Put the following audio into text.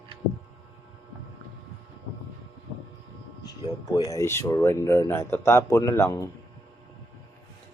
Siya po ay surrender na. Itatapon na lang.